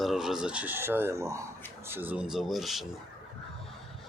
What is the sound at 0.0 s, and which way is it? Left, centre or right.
Speech, centre.